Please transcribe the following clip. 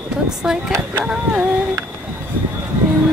Looks like at night.